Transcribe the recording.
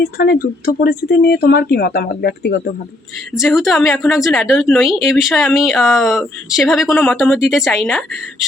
স্থানে যুদ্ধ পরিস্থিতি নিয়ে তোমার কি মতামত ব্যক্তিগতভাবে? যেহেতু আমি এখন একজন অ্যাডাল্ট নই, এ বিষয়ে আমি সেভাবে কোনো মতামত দিতে চাই না।